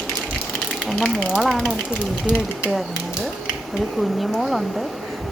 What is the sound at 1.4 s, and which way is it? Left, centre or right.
Speech, centre.